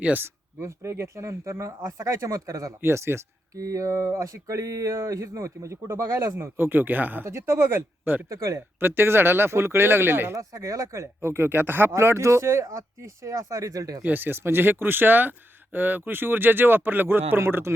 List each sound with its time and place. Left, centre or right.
0.0 s speech: right
0.6 s speech: right
2.8 s speech: right
6.3 s speech: right
7.3 s speech: right
8.3 s speech: right
8.8 s speech: right
10.3 s speech: right
11.2 s speech: right
14.0 s speech: right